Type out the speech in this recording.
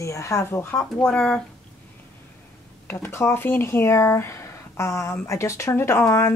I have a hot water. Got the coffee in here. I just turned it on.